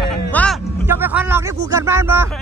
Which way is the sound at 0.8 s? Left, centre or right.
Centre.